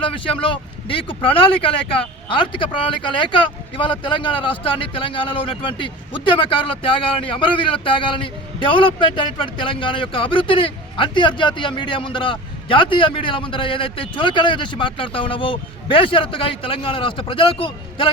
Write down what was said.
విషయంలో నీకు ప్రణాళిక లేక, ఆర్థిక ప్రణాళిక లేక ఇవాళ తెలంగాణ రాష్ట్రాన్ని, తెలంగాణలో ఉన్నటువంటి ఉద్యమకారుల త్యాగాలని, అమరవీరుల త్యాగాలని, డెవలప్మెంట్ అనేటువంటి తెలంగాణ యొక్క అభివృద్ధిని అంతర్జాతీయ మీడియా ముందర, జాతీయ మీడియాల ముందర ఏదైతే చులకనగా చేసి మాట్లాడుతూ ఉన్నావో, బేషరతుగా ఈ తెలంగాణ రాష్ట్ర ప్రజలకు,